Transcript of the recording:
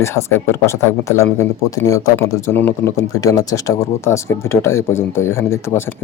Subscribe করে পাশে থাকবেন, তাহলে আমি কিন্তু প্রতিনিয়ত আপনাদের জন্য নতুন নতুন ভিডিও আনার চেষ্টা করবো। তো আজকের ভিডিওটা এই পর্যন্ত। এখানে দেখতে পাচ্ছেন।